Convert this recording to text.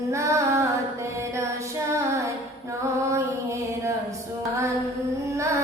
জান্নাতের আশায় নয় হে রাসূল।